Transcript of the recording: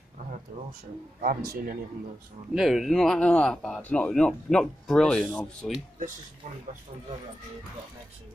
I heard they're all shit. I haven't seen any of them though. So No, they're not that bad. Not brilliant, obviously. This is one of the best films ever. I've got next.